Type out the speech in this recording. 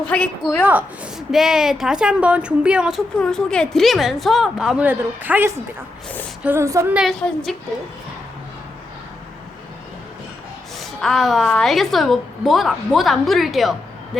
하겠고요. 네, 다시 한번 좀비 영화 소품을 소개해드리면서 마무리하도록 하겠습니다. 저는 썸네일 사진 찍고. 아, 알겠어요. 뭐 안 부를게요. 네.